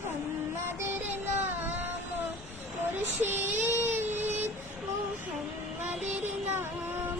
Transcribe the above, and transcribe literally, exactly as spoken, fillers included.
মুহাম্মাদের নাম, মুর্শিদ মুহাম্মাদের নাম।